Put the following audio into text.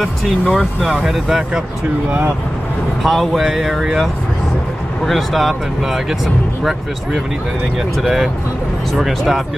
15 north now, headed back up to Poway area. We're gonna stop and get some breakfast. We haven't eaten anything yet today, so we're gonna stop, get